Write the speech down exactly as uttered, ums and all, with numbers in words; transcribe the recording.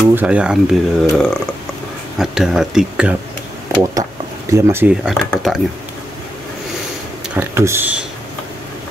Saya ambil ada tiga kotak, dia masih ada kotaknya, kardus.